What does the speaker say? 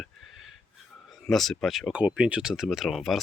Nasypać około 5 cm warstwę.